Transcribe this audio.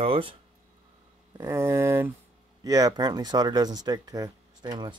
Those. And yeah, apparently solder doesn't stick to stainless.